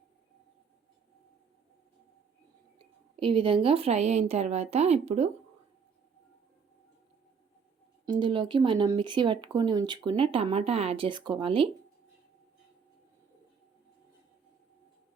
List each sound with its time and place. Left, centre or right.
3.2 s speech: right
8.0 s speech: centre